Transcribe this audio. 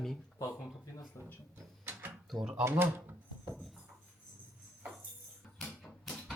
Balkon kapıyı nasıl açacağım? Doğru. Abla.